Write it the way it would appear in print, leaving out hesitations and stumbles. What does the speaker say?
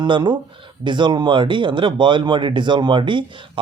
ಸುಣ್ಣನು dissolve ಮಾಡಿ, ಅಂದರೆ boil ಮಾಡಿ ಡಿಸಾಲ್ವ್ ಮಾಡಿ.